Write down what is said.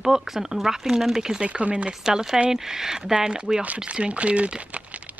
Books and unwrapping them because they come in this cellophane. Then we offered to include